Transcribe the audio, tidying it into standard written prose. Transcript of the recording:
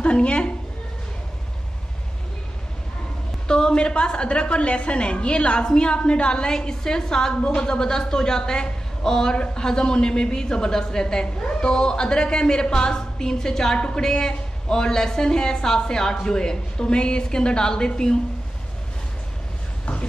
धनिया। तो मेरे पास अदरक और लहसुन है, ये लाजमी आपने डालना है, इससे साग बहुत ज़बरदस्त हो जाता है और हज़म होने में भी ज़बरदस्त रहता है। तो अदरक है मेरे पास 3 से 4 टुकड़े हैं और लहसुन है 7 से 8 जो है, तो मैं ये इसके अंदर डाल देती हूँ।